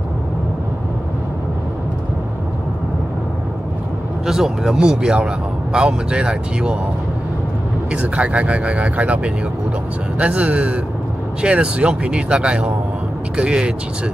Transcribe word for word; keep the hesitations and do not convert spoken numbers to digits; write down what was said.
这是我们的目标了哈，把我们这一台 T 四哦，一直开开开开开开到变成一个古董车。但是现在的使用频率大概哦，一个月几次？